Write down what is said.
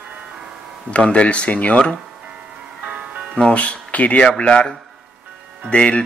Donde el Señor nos quiere hablar del